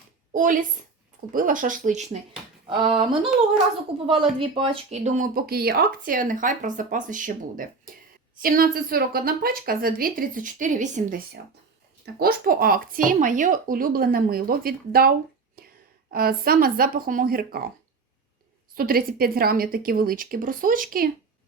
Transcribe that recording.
Оліс. Купила шашличний. Минулого разу купувала дві пачки і думаю, поки є акція, нехай про запаси ще буде. 17,41 пачка за 2,34,80. Також по акції моє улюблене мило від Dove, саме з запахом огірка. 135 грамів, такі величкі брусочки.